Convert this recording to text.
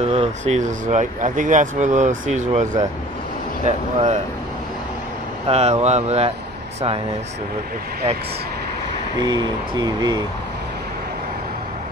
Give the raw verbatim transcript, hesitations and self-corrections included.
Little Caesars, like I think that's where Little Caesar was. Uh, that uh, uh, whatever that sign is, X B T V.